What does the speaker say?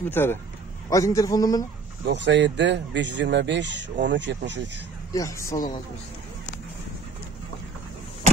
Bitadi. Ayting telefon nomerini. 97 525 13 73. Yaxshi, savdolangiz bo'lsin.